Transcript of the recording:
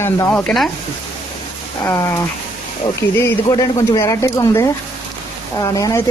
ఉందాం, ఓకేనా? ఓకే, ఇది కూడా కొంచెం వెరైటీగా ఉంది. నేనైతే.